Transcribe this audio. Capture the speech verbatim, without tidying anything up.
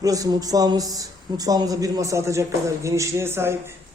Burası mutfağımız. Mutfağımıza bir masa atacak kadar genişliğe sahip.